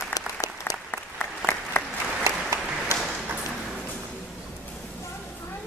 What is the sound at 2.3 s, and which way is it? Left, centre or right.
Applause, right.